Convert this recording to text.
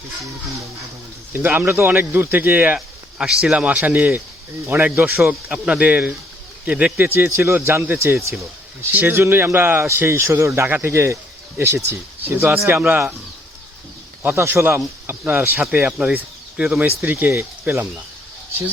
এরকমভাবে কথা বলতেছে। কিন্তু আমরা তো অনেক দূর থেকে আসছিলাম আশা নিয়ে, অনেক দর্শক আপনাদেরকে দেখতে চেয়েছিল, জানতে চেয়েছিল, সেজন্যই আমরা সেই সদর ঢাকা থেকে এসেছি। কিন্তু আজকে আমরা হতাশ হলাম, আপনার সাথে আপনার প্রিয়তম স্ত্রীকে পেলাম না।